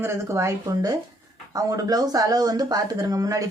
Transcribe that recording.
வாய்ப்பு உண்டு. அவங்களோட ப்ளவுஸ் அளவு வந்து பார்த்துக்கிறோங்க. முன்னாடி.